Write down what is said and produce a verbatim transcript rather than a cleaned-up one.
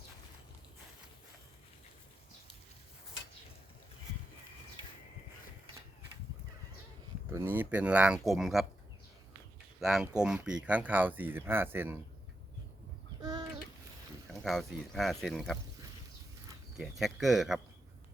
ตัวนี้เป็นรางกลมครับ รางกลมปีกค้างคาว สี่สิบห้า เซน ปีกค้างคาว สี่สิบห้า เซนครับ แกะแช็คเกอร์ครับ